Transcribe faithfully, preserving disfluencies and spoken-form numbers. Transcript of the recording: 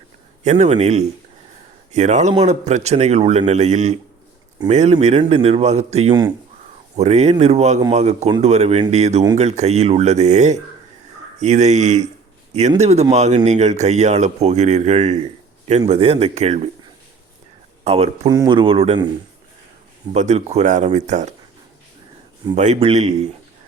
என்னவெனில், ஏராளமான பிரச்சனைகள் உள்ள நிலையில் மேலும் இரண்டு நிர்வாகத்தையும் ஒரே நிர்வாகமாக கொண்டு வர வேண்டியது உங்கள் கையில் உள்ளதே, இதை எந்த விதமாக நீங்கள் கையாளப் போகிறீர்கள் என்பதே அந்த கேள்வி. அவர் புன்முறுவலுடன் பதில் கூற ஆரம்பித்தார். பைபிளில்.